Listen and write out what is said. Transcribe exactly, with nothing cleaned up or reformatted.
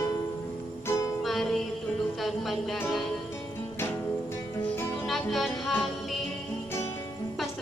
Mari tundukkan pandangan, lunakkan hati.